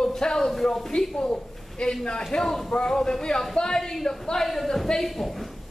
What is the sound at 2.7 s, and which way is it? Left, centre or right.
Speech, left.